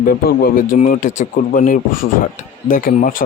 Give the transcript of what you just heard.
ব্যাপকভাবে জমে উঠেছে কোরবানির পশুর হাট। দেখেন।